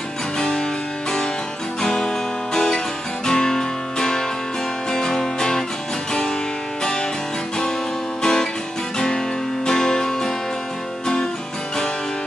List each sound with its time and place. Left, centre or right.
0.4 s music: centre
1.8 s music: centre
6.8 s music: centre
8.2 s music: centre
8.9 s guitar: centre
9.7 s music: centre